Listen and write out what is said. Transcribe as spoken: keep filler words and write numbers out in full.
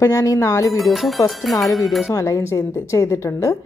ഇപ്പോൾ ഞാൻ ഈ നാല് വീഡിയോസും ഫസ്റ്റ് നാല് വീഡിയോസും അലൈൻ ചെയ്ത് ചെയ്തിട്ടുണ്ട്.